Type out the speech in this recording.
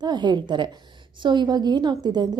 ಹೇಳ್ತಾರೆ. ಸೊ ಇವಾಗ ಏನಾಗ್ತಿದೆ ಅಂದರೆ.